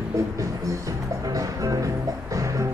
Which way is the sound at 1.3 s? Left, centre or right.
Right.